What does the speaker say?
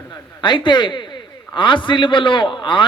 అయితే ఆ సిలువలో.